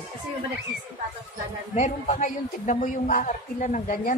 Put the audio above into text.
Kasi yung iba nagsisimba tapos dadaan. Meron pa ngayon, tignan mo yung aarkila ng ganyan.